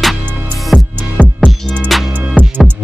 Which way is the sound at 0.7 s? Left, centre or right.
Right.